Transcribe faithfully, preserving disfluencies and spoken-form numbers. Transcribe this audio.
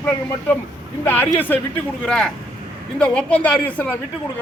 மட்டும் இந்த அரியஸை விட்டு கொடுக்குறேன், இந்த ஒப்பந்த அரியஸை நான் விட்டு கொடுக்குறேன்.